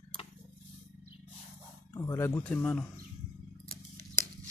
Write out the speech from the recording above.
On va la goûter maintenant.